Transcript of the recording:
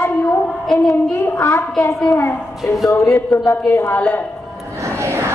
Are you? In Hindi, आप कैसे हैं? In Dogri, तुंदा केह् हाल ऐ?